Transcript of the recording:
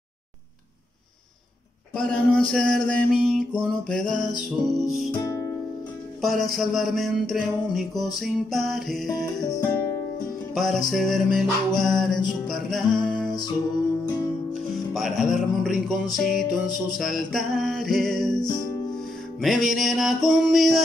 Para no hacer de mí cono pedazos, para salvarme entre únicos e impares, para cederme lugar en su parnaso, para darme un rinconcito en sus altares, me vienen a convidar.